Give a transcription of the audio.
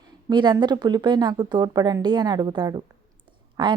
మీరందరూ పులిపై నాకు తోడ్పడండి అని అడుగుతాడు. ఆయన.